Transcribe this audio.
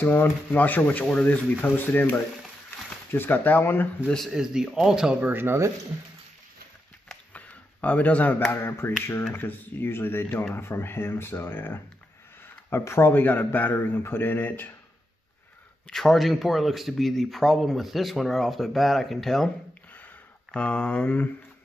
On. I'm not sure which order these will be posted in, but just got that one. This is the Autel version of it. It doesn't have a battery, I'm pretty sure, because usually they don't from him, so yeah. I probably got a battery we can put in it. Charging port looks to be the problem with this one right off the bat, I can tell.